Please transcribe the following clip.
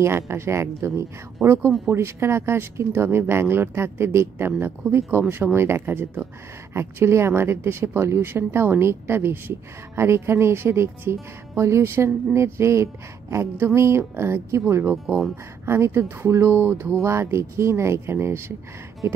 আকাশে একদমই। ওরকম পরিষ্কার আকাশ কিন্তু আমি ব্যাঙ্গালোর থাকতে দেখতাম না, খুবই কম সময় দেখা যেত। অ্যাকচুয়ালি আমাদের দেশে পলিউশনটা অনেকটা বেশি, আর এখানে এসে দেখছি পলিউশনের রেট একদমই কি বলবো কম। আমি তো ধুলো ধোয়া দেখিই না এখানে এসে। এটা।